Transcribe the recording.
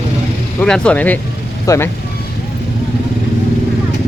ลูกนั้นสวยไหมพี่ สวยไหม?